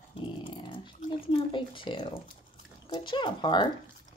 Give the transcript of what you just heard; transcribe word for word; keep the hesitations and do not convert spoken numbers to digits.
Yeah, she gets another bite too. Good job, Heart.